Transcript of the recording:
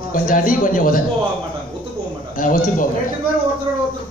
கொஞ்சம் அடி கொஞ்சம் உதை. போக மாட்டாங்க, ஒத்து போக மாட்டாங்க. ஒத்து போக மாட்டாங்க. ரெண்டு பேரும் ஒருத்தரோட ஒருத்தர்.